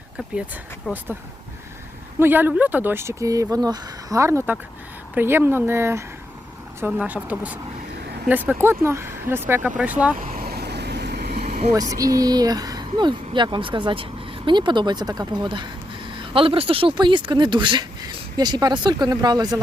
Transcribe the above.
Капець просто. Ну, я люблю то дощик, і воно гарно так, приємно, не. Це наш автобус. Не спекотно, вже спека пройшла. Ось, і, ну, як вам сказати, мені подобається така погода. Але просто що в поїздку не дуже. Я ж і парасольку не брала, взяла.